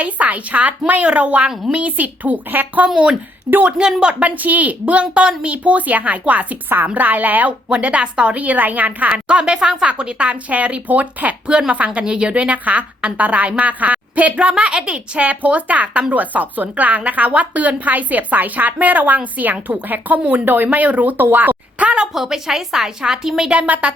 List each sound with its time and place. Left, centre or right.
0.0 s a woman's voice: right
3.8 s a woman's voice: right
4.2 s a woman's voice: right
7.7 s a woman's voice: right
14.5 s a woman's voice: right
21.8 s a woman's voice: right
22.1 s a woman's voice: centre
23.6 s a woman's voice: right